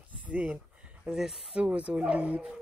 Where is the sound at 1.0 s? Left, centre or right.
Centre.